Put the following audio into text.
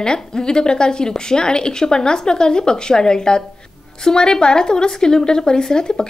विविध प्रकारची वृक्षे आणि 150 प्रकारचे पक्षी आढळतात. सुमारे 12 चौरस किलोमीटर परिसरात हे पक्षी.